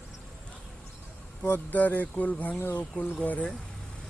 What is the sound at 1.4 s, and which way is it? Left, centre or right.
Speech, left.